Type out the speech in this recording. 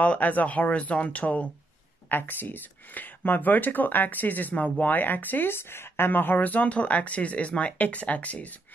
As a horizontal axis. My vertical axis is my y-axis and my horizontal axis is my x-axis.